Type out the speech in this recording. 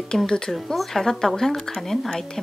느낌도 들고 잘 샀다고 생각하는 아이템.